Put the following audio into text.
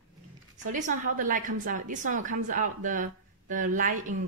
So this one, how the light comes out. This one comes out the light in.